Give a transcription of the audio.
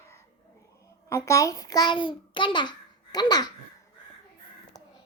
Guys, കണ്ട കണ്ട.